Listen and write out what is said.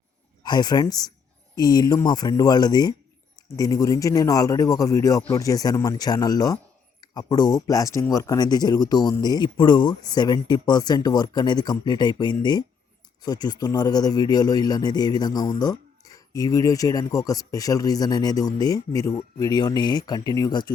Hi friends, ఈ ఇల్లు మా ఫ్రెండ్ వాళ్ళది. దీని గురించి నేను ఆల్రెడీ ఒక వీడియో అప్లోడ్ చేశాను మన ఛానల్లో. అప్పుడు ప్లాస్టింగ్ వర్క్ అనేది జరుగుతూ ఉంది. ఇప్పుడు 70% వర్క్ అనేది కంప్లీట్ అయిపోయింది. సో చూస్తున్నారు కదా వీడియోలో ఇల్లు అనేది ఏ విధంగా ఉందో. ఈ వీడియో చేయడానికి ఒక స్పెషల్ రీజన్ అనేది ఉంది. మీరు వీడియోని కంటిన్యూగా.